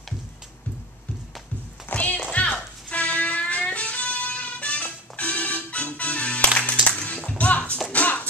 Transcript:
In, out, turn. Walk, walk.